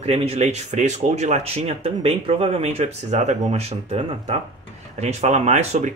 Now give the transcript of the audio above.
Creme de leite fresco ou de latinha também provavelmente vai precisar da goma xantana, tá? A gente fala mais sobre